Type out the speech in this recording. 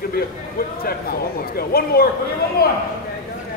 Gonna be a quick tech fall. Let's go. One more. One more.